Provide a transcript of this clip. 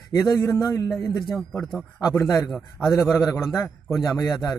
ஏதோ இருந்தோம் இல்லை எந்திரிச்சோம் படுத்தோம் அப்படின்னு தான் இருக்கும். அதில் பிறக்கிற குழந்தை கொஞ்சம் அமைதியாக தான் இருக்கும்.